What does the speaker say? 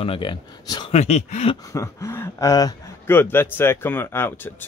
Again. Sorry. Good. Let's come out